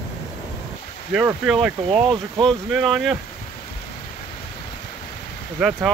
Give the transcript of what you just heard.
You ever feel like the walls are closing in on you? Because that's how